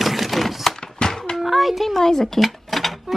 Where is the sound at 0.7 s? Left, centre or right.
Centre.